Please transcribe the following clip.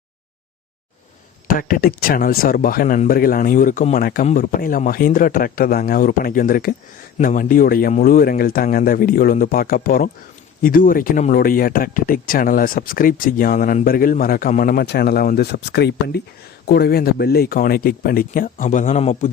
Tractor Tech channel சார்பாக நண்பர்கள் அனைவருக்கும் வணக்கம். விற்பனையில் மஹேந்திரா டிராக்டர் தாங்க விற்பனைக்கு வந்திருக்கு. இந்த வண்டியோடைய முழு விவரங்கள் தாங்க அந்த வீடியோவில் வந்து பார்க்க போகிறோம். இது வரைக்கும் நம்மளுடைய டிராக்டர்டெக் சேனலை சப்ஸ்கிரைப் செய்யாத நண்பர்கள் மறக்காம நம்ம சேனலை வந்து சப்ஸ்கிரைப் பண்ணி கூடவே அந்த பெல் ஐக்கானை கிளிக் பண்ணிக்கங்க. அப்போ தான் நம்ம புதிய